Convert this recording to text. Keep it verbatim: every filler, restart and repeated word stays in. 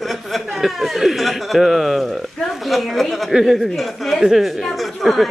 Uh. Go, Gary. It's Christmas. You got what you want.